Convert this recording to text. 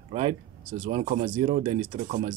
right? So it's 1 comma 0, then it's 3 comma.